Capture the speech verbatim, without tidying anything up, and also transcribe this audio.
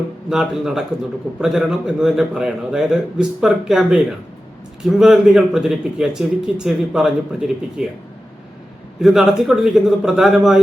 നാട്ടിൽ നടക്കുന്നുണ്ട്. കുപ്രചരണം എന്ന് തന്നെ പറയണം. അതായത് വിസ്പർ ക്യാമ്പയിനാണ്. കിംവദന്തികൾ പ്രചരിപ്പിക്കുക, ചെവിക്ക് ചെവി പറഞ്ഞ് പ്രചരിപ്പിക്കുക. ഇത് നടത്തിക്കൊണ്ടിരിക്കുന്നത് പ്രധാനമായും.